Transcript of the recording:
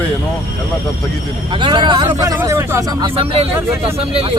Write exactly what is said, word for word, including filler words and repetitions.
ಏನು ಎಲ್ಲ ತ- ತೆಗಿತೀನಿ. ಹಗರಣಗಳ ಆರೋಪ ಸಂಬಂಧ ಇವತ್ತು ಅಸೆಂಬ್ಲಿ ಅಸೆಂಬ್ಲಿಯಲ್ಲಿ.